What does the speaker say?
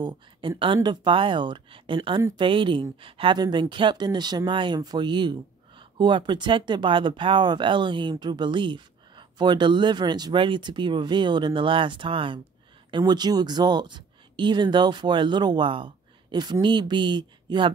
And undefiled and unfading, having been kept in the Shemayim for you, who are protected by the power of Elohim through belief, for a deliverance ready to be revealed in the last time, in which you exult, even though for a little while, if need be, you have